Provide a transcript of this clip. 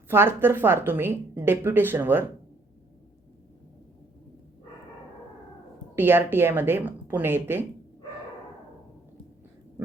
फार तर फार तुम्ही डेप्युटेशनवर TRTIमध्ये पुणे येथे.